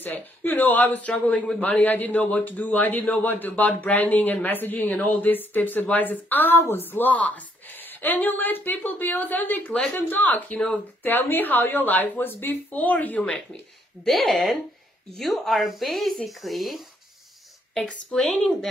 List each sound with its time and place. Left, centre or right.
0.0 s a woman's voice: left
10.5 s a woman's voice: centre
11.0 s a woman's voice: left
14.0 s speech: centre
17.8 s a woman's voice: centre